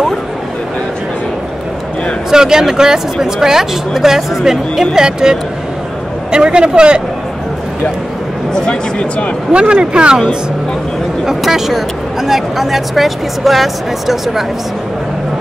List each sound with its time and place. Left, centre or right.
2.3 s speech: centre
9.5 s speech: right
11.4 s speech: centre